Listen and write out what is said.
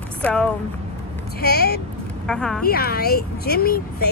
So Ted, he alright. Jimmy,